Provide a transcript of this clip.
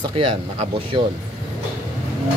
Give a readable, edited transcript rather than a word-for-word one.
Sasakyan, naka-Bosch yun.